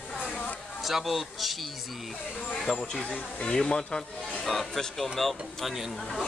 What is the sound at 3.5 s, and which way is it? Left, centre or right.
Speech, centre.